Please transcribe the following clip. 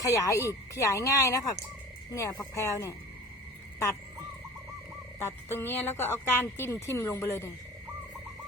ขยายอีกขยายง่ายนะผักเนี่ยผักแพรวเนี่ย ตัด ตรงนี้แล้วก็เอาก้านจิ้มทิ่มลงไปเลยเนี่ย